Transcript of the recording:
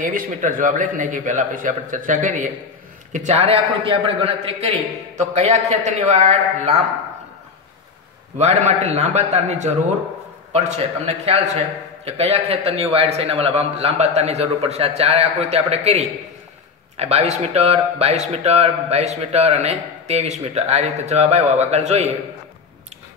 23 metre જવાબ લખી નાખીએ પહેલાં, પછી આપણે ચર્ચા કરીએ કે ચારે આકૃતિ આપણે ગણતરી કરી તો કયા ખેતરની વાડ માટે લાંબા તારની જરૂર પડશે? તમને ખ્યાલ છે કે કયા ખેતરની વાડ છે એના લાંબા તારની જરૂર પડશે. આ ચારે આકૃતિ આપણે કરી, આ 22 metre, 22 metre, 22 metre અને 23 મીટર, આ રીતે જવાબ આવ્યો. આગળ જોઈએ.